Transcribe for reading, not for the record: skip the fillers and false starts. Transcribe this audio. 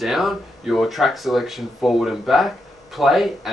Down, your track selection forward and back, play.